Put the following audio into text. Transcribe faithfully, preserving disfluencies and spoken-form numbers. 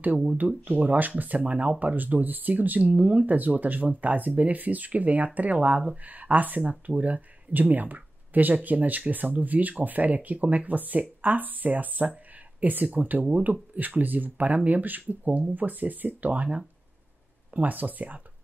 Conteúdo do horóscopo semanal para os doze signos e muitas outras vantagens e benefícios que vêm atrelado à assinatura de membro. Veja aqui na descrição do vídeo, confere aqui como é que você acessa esse conteúdo exclusivo para membros e como você se torna um associado.